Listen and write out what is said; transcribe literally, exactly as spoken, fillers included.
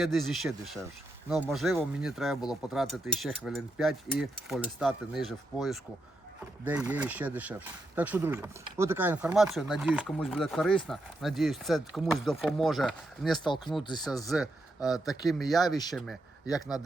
Десь іще дешевше. Ну, можливо, мені треба було потратити ще хвилин п'ять і полистати ниже в поиску, де є ще дешевше. Так що, друзі, ось така інформація. Надіюсь, комусь буде корисна. Надіюсь, це комусь допоможе не столкнутися з е, такими явищами, як на.